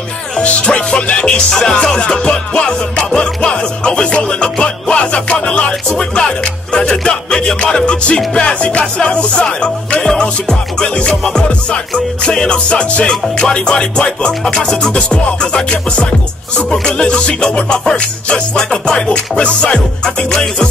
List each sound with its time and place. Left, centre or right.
0.4 s music: left
1.5 s music: centre
2.0 s music: left
3.1 s music: centre